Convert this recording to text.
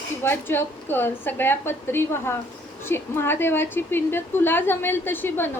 किंवा जप कर, सगळ्या पत्री वहा, महादेवाची पिंड तुला जमेल तशी बनव.